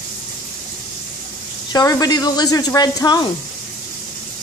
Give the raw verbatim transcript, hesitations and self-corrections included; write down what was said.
Show everybody the lizard's red tongue.